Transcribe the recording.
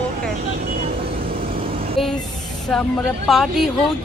Okay. हमारा party हो।